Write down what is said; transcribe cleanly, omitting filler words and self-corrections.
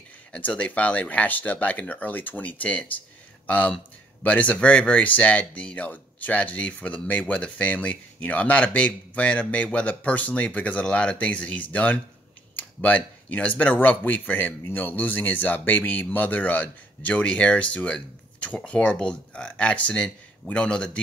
until they finally hashed up back in the early 2010s. But it's a very, very sad, you know, tragedy for the Mayweather family. You know, I'm not a big fan of Mayweather personally because of a lot of things that he's done. But, you know, it's been a rough week for him, you know, losing his baby mother, Jodie Harris, to a horrible accident. We don't know the